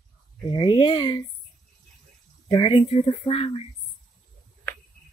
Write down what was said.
There he is, darting through the flowers.